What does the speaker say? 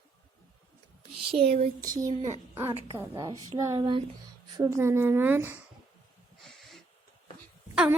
Bir şeye bakayım arkadaşlar. Ben şuradan hemen. Ama.